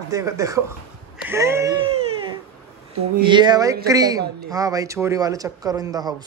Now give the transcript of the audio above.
देखो देखो, ये है भाई क्रीम। हाँ भाई छोरी वाले चक्कर in the house.